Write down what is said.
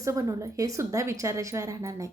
कसं बनवलं हे सुद्धा विचारल्याशिवाय राहणार नाही.